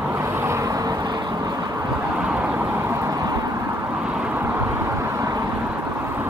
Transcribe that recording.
(no speech)